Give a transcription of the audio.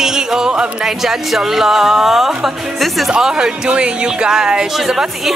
CEO of Naija Jollof. This is all her doing, you guys. She's about to eat.